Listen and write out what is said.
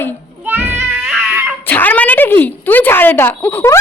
ছাড় মানেটা কি? তুই ছাড় এটা।